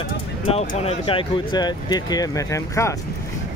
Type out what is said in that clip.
Nou gewoon even kijken hoe het dit keer met hem gaat.